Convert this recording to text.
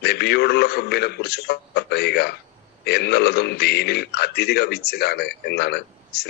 നബിയോടുള്ള ഹുബ്ബിനെ കുറിച്ച് പറയുക എന്നുള്ളതും ദീനിൽ അതിര് കവിച്ചലാണ് എന്നാണ്.